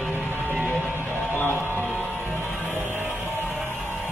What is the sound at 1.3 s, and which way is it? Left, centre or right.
Music, left.